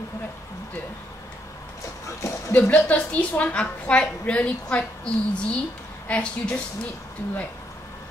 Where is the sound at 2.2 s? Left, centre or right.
Left.